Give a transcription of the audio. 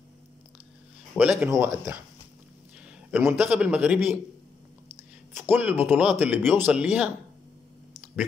ولكن هو قدها. المنتخب المغربي في كل البطولات اللي بيوصل ليها.